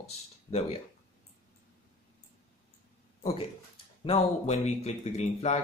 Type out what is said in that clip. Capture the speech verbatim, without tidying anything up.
There we are. Okay, now when we click the green flag,